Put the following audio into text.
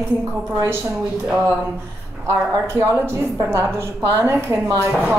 In cooperation with our archaeologist Bernardo Županek and my